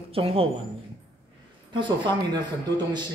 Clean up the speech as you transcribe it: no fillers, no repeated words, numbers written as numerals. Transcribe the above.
中后晚年，他所发明的很多东西。